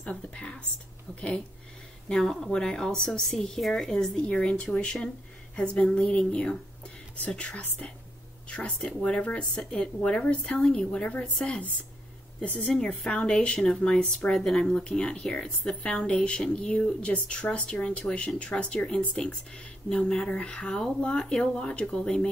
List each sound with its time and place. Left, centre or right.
0.0 s speech: centre
2.0 s speech: centre
12.6 s speech: centre